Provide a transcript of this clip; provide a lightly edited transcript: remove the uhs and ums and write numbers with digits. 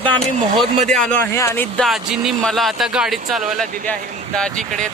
आता आम्ही मोहोदमध्ये आलो आहे आणि दाजींनी मला आता गाडी चालवायला दिली आहे. दाजीकडे.